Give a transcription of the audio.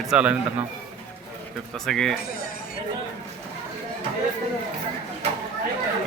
चालू आहे मित्रांनो, फक्त सगळे.